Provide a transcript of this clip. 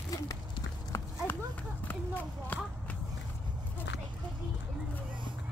I look up in the rock because they could be in the rock.